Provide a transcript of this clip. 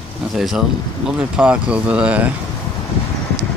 There's a lovely park over there.